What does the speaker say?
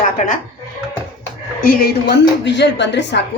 ಹಾಕೋಣ. ಈಗ ಇದು ಒಂದು ವಿಷಲ್ ಬಂದರೆ ಸಾಕು.